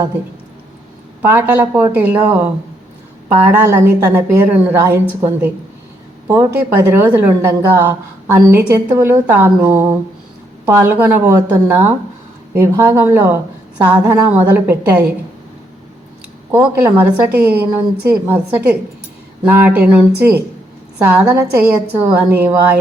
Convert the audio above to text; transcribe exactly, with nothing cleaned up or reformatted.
పాటల పోటీలో పాడాలని తన పేరును రాయించుకుంది. పోటీ పది రోజులుండగా అన్ని జంతువులు తాము పాల్గొనబోతున్న విభాగంలో సాధన మొదలుపెట్టాయి. కోకిల మరుసటి నుంచి మరుసటి నాటి నుంచి సాధన చేయొచ్చు అని.